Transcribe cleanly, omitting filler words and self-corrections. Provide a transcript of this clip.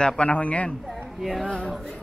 Sa panahon ngayon. Yeah.